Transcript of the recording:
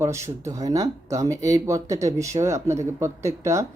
শুদ্ধ হয় না। তো আমি এই প্রত্যেকটা বিষয়ে আপনাদেরকে প্রত্যেকটা